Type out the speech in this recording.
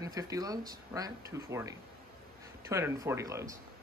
250 loads, right? 240. 240 loads.